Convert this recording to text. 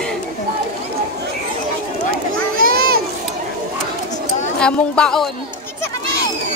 Among baon.